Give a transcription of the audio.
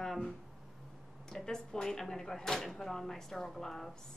At this point, I'm going to go ahead and put on my sterile gloves.